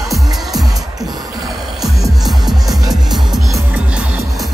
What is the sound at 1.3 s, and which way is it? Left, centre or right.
Music, centre.